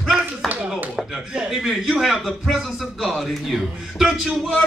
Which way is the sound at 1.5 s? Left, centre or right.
Centre.